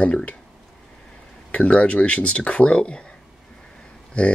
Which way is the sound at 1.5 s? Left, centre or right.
Left.